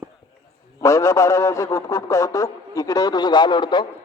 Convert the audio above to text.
महेंद्र पाडा याचे खूप खूप कौतुक. इकडे तुझी गाल ओढतो.